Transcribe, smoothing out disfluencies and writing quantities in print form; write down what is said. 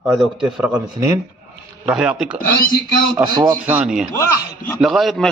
هذا octave رقم 2، راح يعطيك أصوات ثانية لغاية ما.